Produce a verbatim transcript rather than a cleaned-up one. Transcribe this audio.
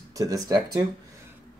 to this deck too.